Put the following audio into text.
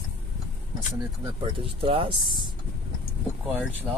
Maçaneta da porta de trás. O corte lá.